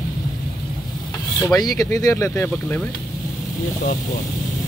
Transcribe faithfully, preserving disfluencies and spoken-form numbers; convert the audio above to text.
तो भाई ये कितनी देर लेते हैं पकने में? ये सात को।